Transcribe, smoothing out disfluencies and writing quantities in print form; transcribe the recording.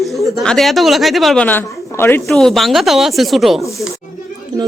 আদে এতগুলো খাইতে পারবা না, আর একটু বাঙ্গাতাও আছে ছোট।